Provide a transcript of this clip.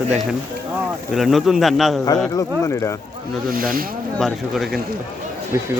দেখেন এগুলো নতুন ধান না? নতুন ধান, এটা নতুন ধান 1200 করে কিন্তু বিক্রি।